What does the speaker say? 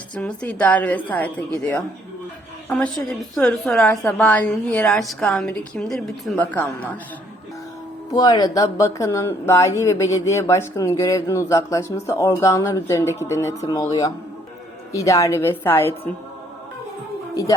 Araştırması idari vesayete giriyor. Ama şöyle bir soru sorarsa valinin hiyerarşik amiri kimdir? Bütün bakanlar. Bu arada bakanın, vali ve belediye başkanının görevden uzaklaşması organlar üzerindeki denetim oluyor. İdari vesayetin.